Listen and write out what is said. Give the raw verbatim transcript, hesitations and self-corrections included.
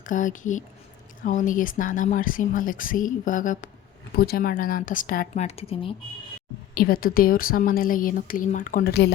ಹಾಗಾಗಿ ಅವನಿಗೆ ಸ್ನಾನ ಮಾಡಿಸಿ ಮಲಗಿಸಿ ಇವಾಗ ಪೂಜೆ ಮಾಡೋಣ ಅಂತ ಸ್ಟಾರ್ಟ್ ಮಾಡ್ತಿದ್ದೀನಿ. ಇವತ್ತು ದೇವ್ರ ಸಾಮಾನೆಲ್ಲ ಏನೂ ಕ್ಲೀನ್ ಮಾಡ್ಕೊಂಡಿರಲಿಲ್ಲ.